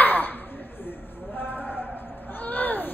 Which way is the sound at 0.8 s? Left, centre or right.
Left.